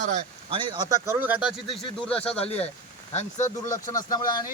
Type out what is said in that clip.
आहे. आणि आता करुळ घाटाची जशी दुर्दशा झाली आहे, ह्यांचं दुर्लक्ष नसल्यामुळे आणि.